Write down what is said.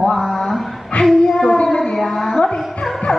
啊？係啊。做啲乜嘢啊？我哋偷偷。